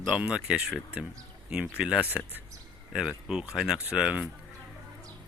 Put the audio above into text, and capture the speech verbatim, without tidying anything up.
Damla keşfettim. İnfilaset. Evet, bu kaynakçıların.